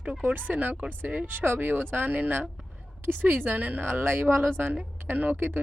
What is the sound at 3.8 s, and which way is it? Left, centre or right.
Speech, right.